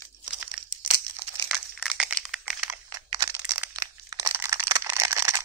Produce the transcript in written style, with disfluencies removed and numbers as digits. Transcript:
(no speech)